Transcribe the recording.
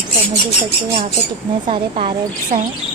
समझ ही सकते हो यहाँ पे कितने सारे पैरट्स हैं।